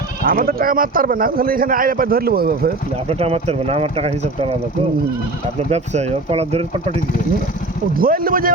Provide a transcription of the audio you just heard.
আমাদের টাকা মারতে পারবে না, খালি এখানে আইলে পাই ধরে নেবো ফের। আপনার টাকা মারতে পারবেন না, আমার টাকা হিসাবটা আলাদা তো। আপনার ব্যবসায়ী ও কলার ধরে পাটপাটি দিবে। ও ধরে নেবো যে।